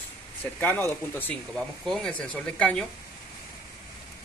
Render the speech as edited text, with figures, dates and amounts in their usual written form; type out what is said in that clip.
Cercano a 2.5. Vamos con el sensor de caño.